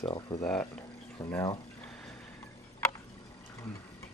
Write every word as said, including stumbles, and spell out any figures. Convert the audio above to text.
Sell for that for now.